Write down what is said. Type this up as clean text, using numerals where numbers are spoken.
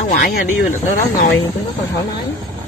Ở ngoài đi đâu đó ngồi cũng rất là thoải mái.